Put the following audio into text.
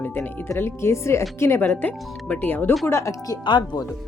ಇದರಲ್ಲಿ ಕೇಸರಿ ಅಕ್ಕಿನೇ ಬರುತ್ತೆ, ಬಟ್ ಯಾವುದೂ ಕೂಡ ಅಕ್ಕಿ ಆಗ್ಬೋದು.